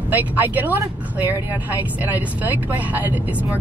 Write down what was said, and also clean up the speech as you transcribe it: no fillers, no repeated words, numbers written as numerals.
Like, I get a lot of clarity on hikes and I just feel like my head is more